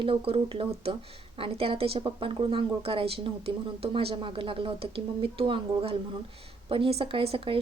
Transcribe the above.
लवकर उठलं होतं आणि त्याला त्याच्या पप्पांकडून आंघोळ करायची नव्हती, म्हणून तो माझ्या मागं लागला होता की मम्मी तू आंघोळ घाल म्हणून. पण हे सकाळी सकाळी.